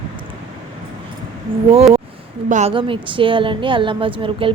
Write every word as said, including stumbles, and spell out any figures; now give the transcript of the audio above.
ఓ బాగా మిక్స్ చేయాలండి. అల్లం పచ్చిమిరపకాయలు.